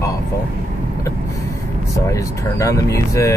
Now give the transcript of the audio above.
Awful. So I just turned on the music.